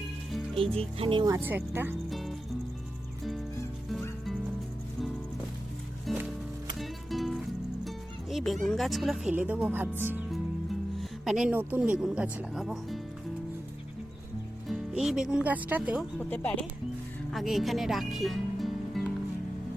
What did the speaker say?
এই যে এখানেও আছে একটা। এই বেগুন গাছগুলো ফেলে দেবো ভাবছি, মানে নতুন বেগুন গাছ লাগাবো। এই বেগুন গাছটাতেও হতে পারে, আগে এখানে রাখি।